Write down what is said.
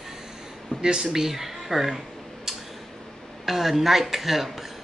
This will be her nightcap.